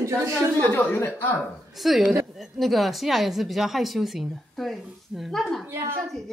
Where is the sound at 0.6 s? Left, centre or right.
Left.